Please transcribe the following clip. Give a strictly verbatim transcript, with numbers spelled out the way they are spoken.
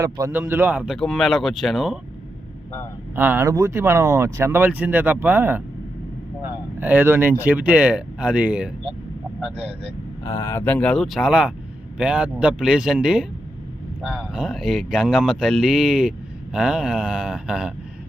పంతొమ్మిదిలో అర్ధకుంభమేళాకు వచ్చాను. ఆ అనుభూతి మనం చెందవలసిందే తప్ప ఏదో నేను చెబితే అది అదే అదే ఆ, అర్థం కాదు. చాలా పెద్ద ప్లేస్ అండి. ఆ, ఈ గంగమ్మ తల్లి, ఆ,